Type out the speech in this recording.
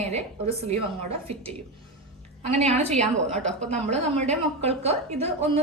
നേരെ ഒരു സ്ലീവ് അങ്ങോട്ട് ഫിറ്റ് ചെയ്യും. അങ്ങനെയാണ് ചെയ്യാൻ പോകുന്നത് കേട്ടോ. അപ്പൊ നമ്മൾ നമ്മളുടെ മക്കൾക്ക് ഇത് ഒന്ന്